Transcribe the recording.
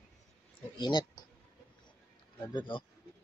Ang init. Grabe, no?